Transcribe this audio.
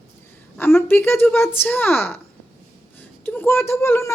আমার পিকাচু বাচ্চা, তুমি কথা বলো না।